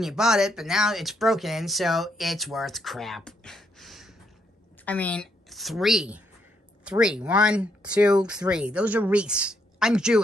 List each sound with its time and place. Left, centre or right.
0.0 s a woman's voice: centre